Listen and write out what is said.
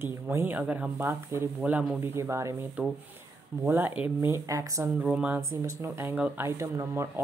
वहीं अगर हम बात करें भोला मूवी के बारे में तो भोला में action, romance, emotional angle, item number।